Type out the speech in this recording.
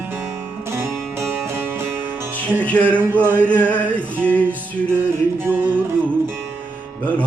Çekerim gayreti, sürerim yolu. Ben.